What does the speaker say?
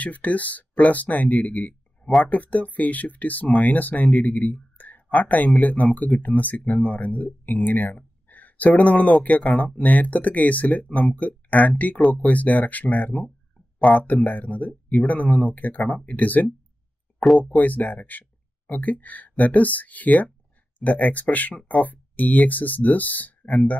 Shift is plus 90 degree. What if the phase shift is minus 90 degree? ആ ടൈമിൽ നമുക്ക് കിട്ടുന്ന സിഗ്നൽ എന്ന് പറയുന്നത് ഇങ്ങനെയാണ്. സോ ഇവിടെ നിങ്ങൾ നോക്കിയാൽ കാണാം, നേരത്തെ കേസിൽ നമുക്ക് anti clock vice ഡയറക്ഷനിലായിരുന്നു path ഉണ്ടായിരുന്നത്. ഇവിടെ നിങ്ങൾ നോക്കിയാൽ കാണാം, it is in clockwise direction. Okay, that is here the expression of Ex is this and the